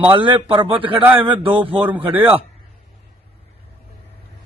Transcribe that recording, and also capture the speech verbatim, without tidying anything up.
ہمالے پربت کھڑا، ایویں دو فورم کھڑے آ۔